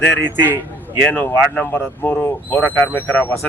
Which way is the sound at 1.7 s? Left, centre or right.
Left.